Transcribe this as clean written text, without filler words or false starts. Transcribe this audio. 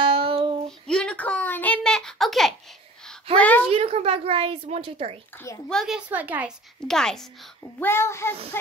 Unicorn. Okay. Hers is Unicorn Bug Rise 1, 2, 3. Yeah. Well, guess what, guys? Guys, Well has put